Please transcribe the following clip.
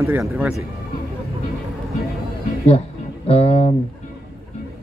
Kementerian. Terima kasih. Ya.